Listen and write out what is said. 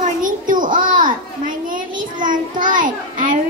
Morning to all. My name is Lantoy. I